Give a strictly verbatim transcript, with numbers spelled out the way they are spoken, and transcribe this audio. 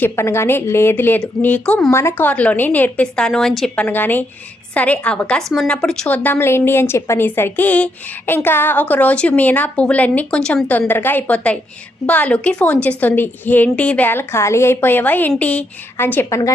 చెప్పనగానే, లేదు లేదు, నీకు మన కారులోనే నేర్పిస్తాను అని చెప్పనగానే, సరే అవకాశం ఉన్నప్పుడు చూద్దాంలేండి అని చెప్పనేసరికి ఇంకా ఒకరోజు మీనా పువ్వులన్నీ కొంచెం తొందరగా అయిపోతాయి. బాలుకి ఫోన్ చేస్తుంది, ఏంటి వేళ ఖాళీ అయిపోయావా ఏంటి అని చెప్పనగానే.